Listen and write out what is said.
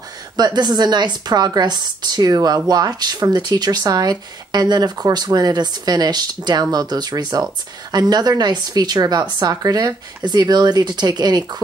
But this is a nice progress to watch from the teacher side. And then, of course, when it is finished, download those results. Another nice feature about Socrative is the ability to take any